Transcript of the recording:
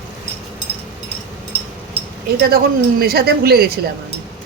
এইটা তখন মেশাতে ভুলে গেছিলাম আমি।